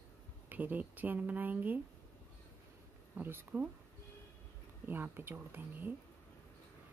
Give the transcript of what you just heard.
फिर एक चेन बनाएंगे और इसको यहाँ पे जोड़ देंगे।